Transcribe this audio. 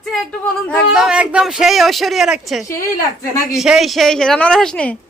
একটু বলুন তো। একদম একদম সেই ঐশ্বরিয়া লাগছে। সেই লাগছে নাকি? সেই সেই সেই রান্না হাসনি।